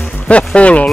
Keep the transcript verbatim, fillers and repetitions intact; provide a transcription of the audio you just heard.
Oh, oh là.